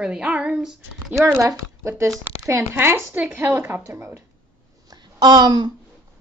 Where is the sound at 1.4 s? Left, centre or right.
Right.